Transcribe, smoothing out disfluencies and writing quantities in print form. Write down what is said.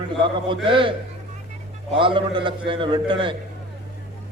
కాకపోతే parliament election అయిన వెంటనే.